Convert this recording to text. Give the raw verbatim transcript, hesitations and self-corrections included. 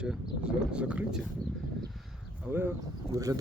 Закриті, але виглядає.